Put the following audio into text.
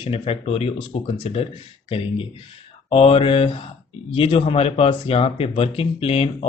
Effect हो रही है उसको कंसिडर करेंगे। और ये जो हमारे पास यहाँ पे वर्किंग प्लेन।